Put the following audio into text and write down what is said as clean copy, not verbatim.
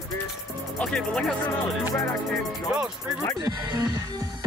Okay, but look how small it is. Too bad I can't jump. Yo,